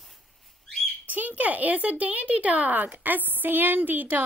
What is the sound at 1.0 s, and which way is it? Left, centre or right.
A woman's voice, right.